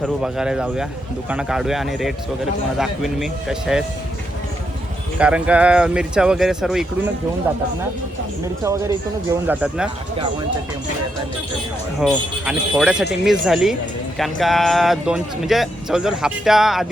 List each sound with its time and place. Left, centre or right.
0.0 s speech: centre
5.2 s speech: centre
8.6 s speech: centre
11.9 s speech: centre